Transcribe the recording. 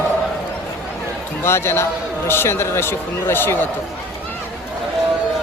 ತುಂಬ ಜನ, ರಶ್ ಅಂದರೆ rush, full rush ಇವತ್ತು.